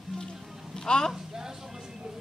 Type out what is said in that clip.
Ah.